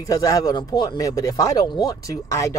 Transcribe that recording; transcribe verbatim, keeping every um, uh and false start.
Because I have an appointment, but if I don't want to, I don't.